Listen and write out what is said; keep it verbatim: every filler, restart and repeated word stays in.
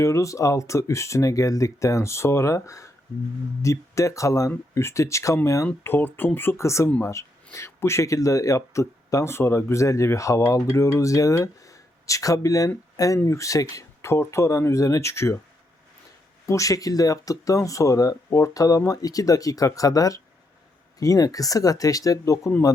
Altı üstüne geldikten sonra dipte kalan, üste çıkamayan tortumsu kısım var. Bu şekilde yaptıktan sonra güzelce bir hava aldırıyoruz yağı. Çıkabilen en yüksek tortu oranı üzerine çıkıyor. Bu şekilde yaptıktan sonra ortalama iki dakika kadar yine kısık ateşte dokunmadan.